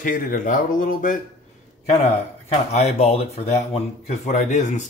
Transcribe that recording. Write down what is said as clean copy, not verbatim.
Rotated it out a little bit. Kind of eyeballed it for that one, because what I did is